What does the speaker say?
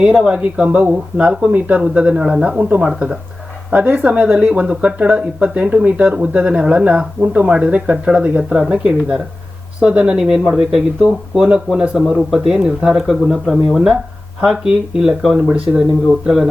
ನೇರವಾಗಿ ಕಂಬವು 4 ಮೀಟರ್ ಉದ್ದದ ನೆರಳನ್ನು ಉಂಟು ಮಾಡ್ತದೆ. ಅದೇ ಸಮಯದಲ್ಲಿ ಒಂದು ಕಟ್ಟಡ 28 ಮೀಟರ್ ಉದ್ದದ ನೆರಳನ್ನು ಉಂಟು ಮಾಡಿದರೆ ಕಟ್ಟಡದ ಎತ್ತರವನ್ನು ಕೇಳಿದ್ದಾರೆ. ಸೊ ಅದನ್ನು ನೀವೇನು ಮಾಡಬೇಕಾಗಿತ್ತು? ಕೋನ ಕೋನ ಸಮರೂಪತೆಯ ನಿರ್ಧಾರಕ ಗುಣ ಪ್ರಮೇಯವನ್ನು ಹಾಕಿ ಈ ಲೆಕ್ಕವನ್ನು ಬಿಡಿಸಿದರೆ ನಿಮಗೆ ಉತ್ತರಗಳನ್ನು.